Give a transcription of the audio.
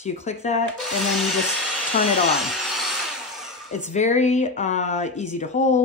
So you click that and then you just turn it on. It's very easy to hold.